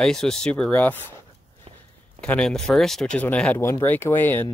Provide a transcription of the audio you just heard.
Ice was super rough, kind of in the first, which is when I had one breakaway, and